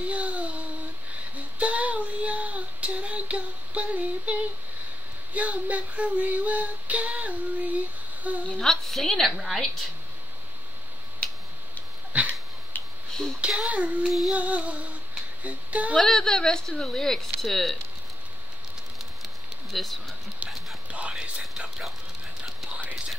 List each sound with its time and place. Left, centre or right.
0.0 s a sound: right
1.3 s child singing: right
5.3 s female singing: right
8.5 s a woman's voice: centre
12.1 s dog: right
12.7 s tick: left
13.4 s a child's voice: right
16.0 s speech: centre
19.2 s a sound: centre
20.9 s whispering: right